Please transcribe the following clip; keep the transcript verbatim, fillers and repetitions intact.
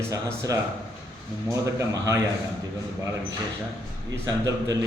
ಸಹಸ್ರ ಮೋದಕ ಮಹಾಯಾಗ ಅಂತ ಇದೊಂದು ಭಾಳ ವಿಶೇಷ. ಈ ಸಂದರ್ಭದಲ್ಲಿ.